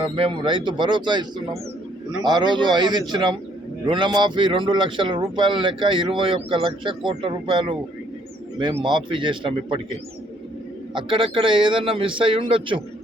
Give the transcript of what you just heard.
మేము రైతు భరోసా ఇస్తున్నాం. ఆ రోజు 5 ఇచ్చినాం. రుణమాఫీ 2 లక్షల రూపాయల లెక్క 21 లక్ష కోట్ల రూపాయలు మేము మాఫీ చేసినాం. ఇప్పటికే అక్కడక్కడ ఏదన్నా మిస్ అయ్యి ఉండొచ్చు.